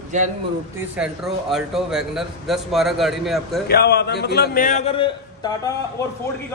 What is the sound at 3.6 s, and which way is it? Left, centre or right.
A man's voice, left.